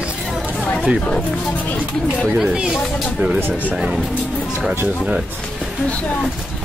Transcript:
People, look at this. Dude, it's insane. Scratching his nuts.